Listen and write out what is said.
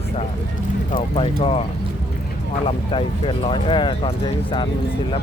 สานต่อไปก็ หมอลำใจเกินร้อยก่อนเสียงอีสานมีศิล